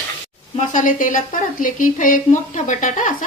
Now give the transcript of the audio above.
मसाले तेलात परतले की इथं एक मोठा बटाटा असा.